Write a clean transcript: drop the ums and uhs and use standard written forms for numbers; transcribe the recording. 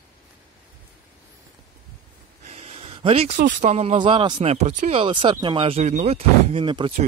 Ріксос станом на зараз не працює, але з серпня має вже відновити. Він не працює.